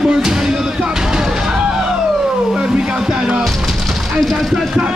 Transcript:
More starting at the top. Oh, and we got that up. And that's a top.